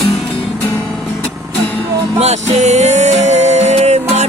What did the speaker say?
মাসে।